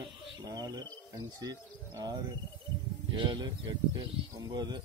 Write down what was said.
4 5 6 7 8 9.